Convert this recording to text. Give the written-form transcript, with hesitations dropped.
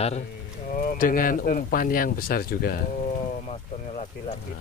Dengan umpan yang besar juga. Oh, masternya laki-laki.